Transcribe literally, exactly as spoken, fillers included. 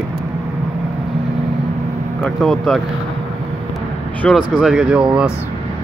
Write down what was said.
Как-то вот так. Еще раз сказать хотел, у нас.